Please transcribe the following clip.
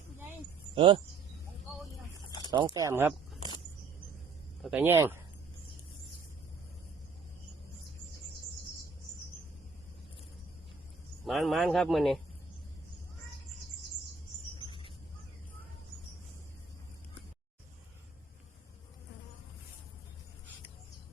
เออ สองแต้มครับ ผักกะแยง หมานๆ ครับมื้อนี้